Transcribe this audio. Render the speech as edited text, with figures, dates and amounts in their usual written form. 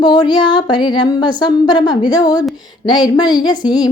బోర్యా పరిరంభ సంభ్రమ విధౌ నైర్మల్య.